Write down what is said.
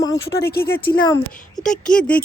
মাংসটা রেখে গেছিলাম, এটা কে?